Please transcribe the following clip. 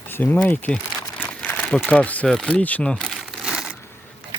Сімейки. Поки все отлично.